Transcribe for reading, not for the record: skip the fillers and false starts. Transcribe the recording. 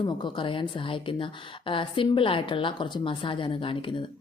ഒക്കെ കുറയാൻ സഹായിക്കുന്ന സിമ്പിളായിട്ടുള്ള കുറച്ച് മസാജാണ് കാണിക്കുന്നത്.